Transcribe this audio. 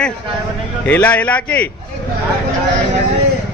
हिला हिला की।